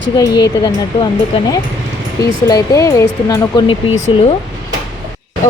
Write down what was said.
అవుతుంది అన్నట్టు. అందుకనే పీసులు అయితే వేస్తున్నాను కొన్ని పీసులు.